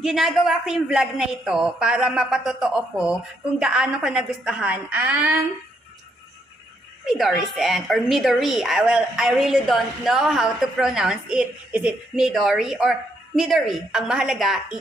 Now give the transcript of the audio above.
Ginagawa ko yung vlog na ito para mapatotoo ko kung gaano ko nagustuhan ang Midori scent or Midori. I really don't know how to pronounce it. Is it Midori or Midori? Ang mahalaga,